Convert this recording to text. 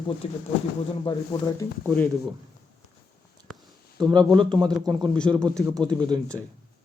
উপর থেকে প্রতিবেদন বা রিপোর্ট রাইটিং করিয়ে দেবো। তোমরা বলো তোমাদের কোন কোন বিষয়ের উপর থেকে প্রতিবেদন চাই।